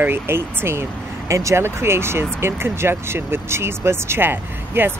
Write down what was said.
18th, Angelic Creations in conjunction with Cheese Buzz Chat. Yes,